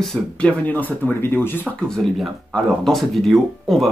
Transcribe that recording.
Bienvenue dans cette nouvelle vidéo, j'espère que vous allez bien. Alors dans cette vidéo, on va